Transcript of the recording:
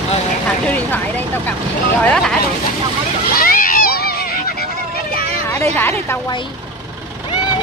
Thả đưa điện thoại đây tao cầm. Rồi đó, thả đi. Thả đi, thả đi tao quay.